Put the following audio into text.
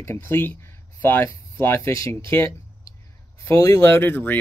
Complete fly fishing kit, fully loaded reel.